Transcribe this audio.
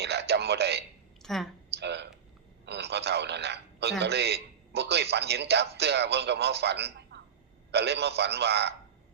นี่แหละจำบ่ได้ ค่ะ เออ พ่อเฒ่านั่นน่ะ เพิ่นก็เลยบ่เคยฝันเห็นจักเทื่อ เพิ่นก็มาฝัน ก็เลยมาฝันว่า